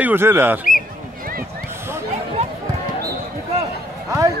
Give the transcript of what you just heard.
Hoe zit dat?